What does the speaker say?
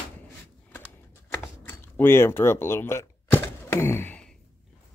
We amped her up a little bit.